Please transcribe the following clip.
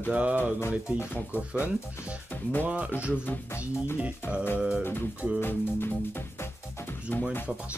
Dans les pays francophones. Moi, je vous dis donc plus ou moins une fois par